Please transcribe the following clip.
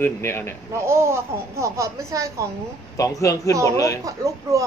ขึ้นเนี่ยเนี่ย น้องโอ้ของเขาไม่ใช่ของ สองเครื่องขึ้นหมดเลย ลูกดวง